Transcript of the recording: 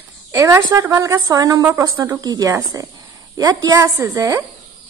এইবাৰ চোৱা তোমালোকে 6 নম্বৰ প্ৰশ্নটো কি দিয়া আছে। ইয়াত দিয়া আছে যে